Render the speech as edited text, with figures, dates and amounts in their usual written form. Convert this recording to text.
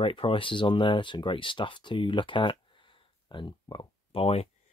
Great prices on there, some great stuff to look at and, well, buy.